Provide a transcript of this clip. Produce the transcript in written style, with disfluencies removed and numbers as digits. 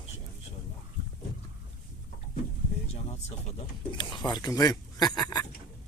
Şu an inşallah. Heyecan had safhada. Farkındayım.